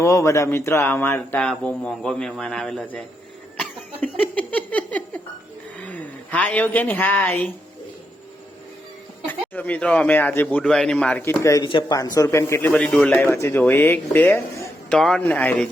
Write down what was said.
ઓ બધા મિત્રો, અમારા ત્યાં બહુ મોંઘો મહેમાન આવેલો છે. હા, એવું કે નહીં? હાય મિત્રો, અમે આજે બુધવારની માર્કેટ કરી છે. 500 રૂપિયાની કેટલી બધી ડોલ લાવ્યા છે. જો, એક, બે, ત્રણ આવી.